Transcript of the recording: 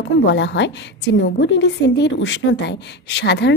বলা হয় যে 90 ডিগ্রি সেন্টিগ্রেড উষ্ণতায় সাধারণ।